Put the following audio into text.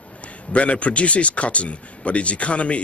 Benin produces cotton, but its economy